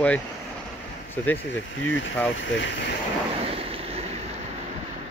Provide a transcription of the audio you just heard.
Way. So this is a huge house, this.